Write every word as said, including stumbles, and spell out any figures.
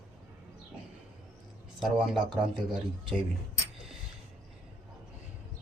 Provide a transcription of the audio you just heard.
सर्वांना क्रांतिकारी जय भीम.